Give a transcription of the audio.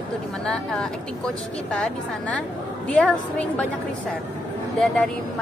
Itu dimana acting coach kita di sana dia sering banyak riset dan dari.